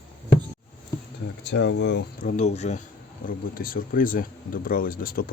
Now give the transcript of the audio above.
Так, ця АВЛ продовжує робити сюрпризи. Добрались до 100.